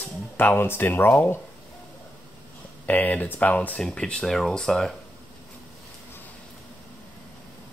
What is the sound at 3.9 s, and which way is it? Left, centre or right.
Speech, centre.